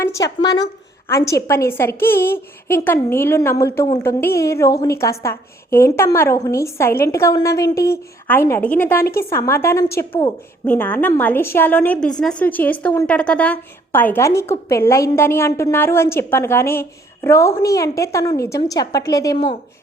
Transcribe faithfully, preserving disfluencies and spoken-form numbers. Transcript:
చెప్పమాను అని చెప్పనేసరికి ఇంకా నీళ్లు నములుతూ ఉంటుంది రోహిణి కాస్త. ఏంటమ్మా రోహిణి, సైలెంట్గా ఉన్నావేంటి? ఆయన అడిగిన దానికి సమాధానం చెప్పు. మీ నాన్న మలేషియాలోనే బిజినెస్లు చేస్తూ ఉంటాడు కదా, పైగా నీకు పెళ్ళయిందని అంటున్నారు అని చెప్పాను. కానీ రోహిణి అంటే తను నిజం చెప్పట్లేదేమో.